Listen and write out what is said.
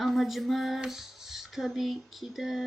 Amacımız tabii ki de.